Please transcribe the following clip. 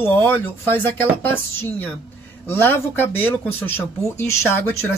O óleo faz aquela pastinha. Lava o cabelo com seu shampoo, enxágua, tira.